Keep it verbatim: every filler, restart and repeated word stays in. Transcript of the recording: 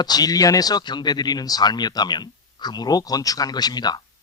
진리 안에서 경배드리는 삶이었다면 금으로 건축한 것입니다.